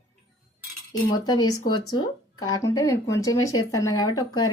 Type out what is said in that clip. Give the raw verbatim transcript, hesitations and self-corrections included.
ఈ మొత్తం వేసుకోవచ్చు, కాకుంటే నేను కొంచెమే చేస్తాను కాబట్టి ఒక్క.